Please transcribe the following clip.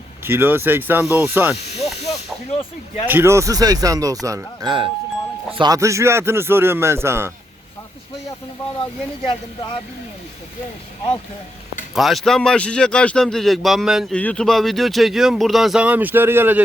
Kilo 80-90. Yok yok, kilosu gel. Kilosu 80-90. He. Satış fiyatını soruyorum ben sana. Satış fiyatını valla yeni geldim, daha bilmiyorum işte. 5, 6. Kaçtan başlayacak, kaçtan bitecek? Ben YouTube'a video çekiyorum. Buradan sana müşteri gelecek.